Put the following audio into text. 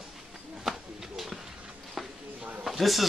This is